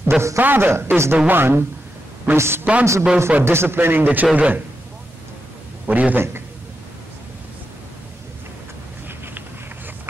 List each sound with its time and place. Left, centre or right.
0.4 s a woman's voice: right
5.9 s speech: centre